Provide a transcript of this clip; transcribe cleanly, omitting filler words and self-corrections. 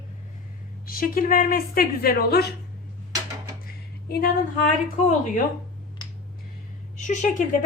Şekil vermesi de güzel olur. İnanın harika oluyor. Şu şekilde.